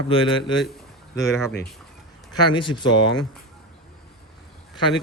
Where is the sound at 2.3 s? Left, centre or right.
Centre.